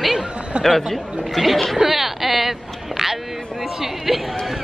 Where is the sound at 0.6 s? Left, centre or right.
Centre.